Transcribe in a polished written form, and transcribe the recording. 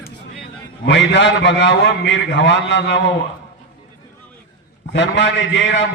मैदान बघावं, मीर घावांना जावं. सन्मान्य जयराम.